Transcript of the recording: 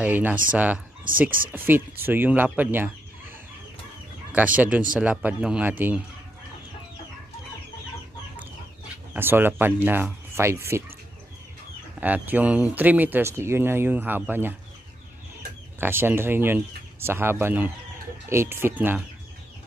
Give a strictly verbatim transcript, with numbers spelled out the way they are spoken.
Ay nasa six feet. So yung lapad niya kasya dun sa lapad ng ating Azolla pond na five feet. At yung three meters, yun na yung haba niya. Kasya na rin yun sa haba ng eight feet na.